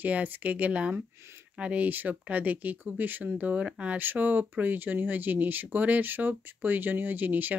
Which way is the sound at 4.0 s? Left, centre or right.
Right.